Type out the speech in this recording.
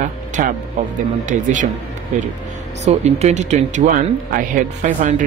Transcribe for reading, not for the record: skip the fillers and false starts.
tab of the monetization period. So in 2021 I had 500.